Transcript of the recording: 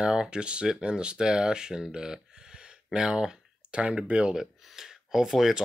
Now just sitting in the stash, and now time to build it. Hopefully it's a